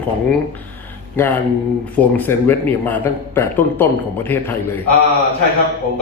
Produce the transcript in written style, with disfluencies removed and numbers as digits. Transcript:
ของ งานโฟมแซนด์เวจเนี่ยมาตั้งแต่ต้นๆของประเทศไทยเลย ใช่ครับผม。